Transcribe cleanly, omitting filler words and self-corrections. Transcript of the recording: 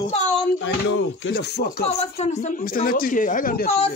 I know. Get the fuck off. Mr. Nati. Okay, I got.